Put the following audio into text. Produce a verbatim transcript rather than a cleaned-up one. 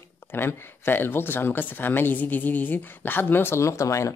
تمام؟ فال voltage على المكثف عمال يزيد يزيد يزيد لحد ما يوصل لنقطة معينة.